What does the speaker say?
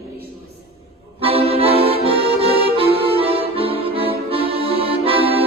Вирішилося.